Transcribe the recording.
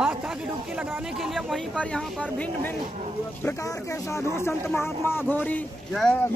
आस्था की डुबकी लगाने के लिए वहीं पर यहाँ पर भिन्न भिन्न प्रकार के साधु संत महात्मा अघोरी।